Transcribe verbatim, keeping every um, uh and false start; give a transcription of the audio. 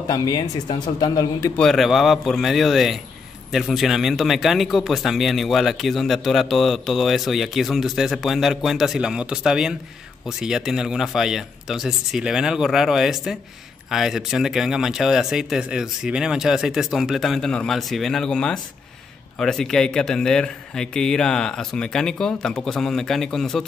También si están soltando algún tipo de rebaba por medio de, del funcionamiento mecánico, pues también igual aquí es donde atora todo, todo eso, y aquí es donde ustedes se pueden dar cuenta si la moto está bien o si ya tiene alguna falla. Entonces, si le ven algo raro a este, a excepción de que venga manchado de aceite, eh, si viene manchado de aceite es completamente normal. Si ven algo más, ahora sí que hay que atender, hay que ir a, a su mecánico. Tampoco somos mecánicos nosotros.